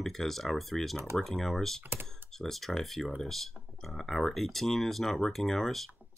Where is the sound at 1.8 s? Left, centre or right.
Right.